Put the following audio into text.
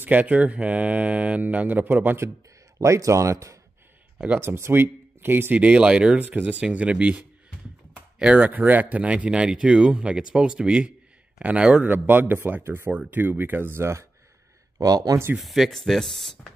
Catcher, and I'm going to put a bunch of lights on it. I got some sweet KC Daylighters because this thing's going to be era correct to 1992, like it's supposed to be. And I ordered a bug deflector for it too because, well, once you fix this,